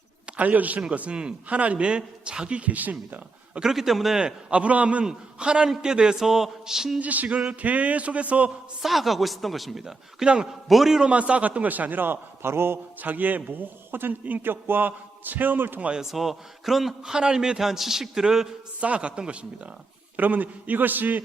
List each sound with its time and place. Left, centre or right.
0.3 s a man's voice: right
3.6 s a man's voice: centre
7.0 s a man's voice: right
8.8 s a man's voice: centre
11.1 s a man's voice: right
13.0 s a man's voice: right
16.0 s a man's voice: centre
18.8 s a man's voice: centre
20.1 s a man's voice: right